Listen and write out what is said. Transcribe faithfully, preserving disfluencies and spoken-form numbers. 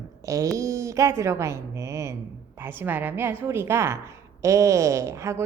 A가 들어가 있는, 다시 말하면 소리가 에 하고.